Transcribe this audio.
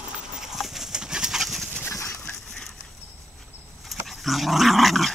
(no speech)